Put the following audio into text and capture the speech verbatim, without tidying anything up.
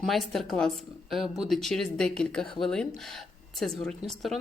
Майстер-клас буде через декілька хвилин. Це зворотня сторона.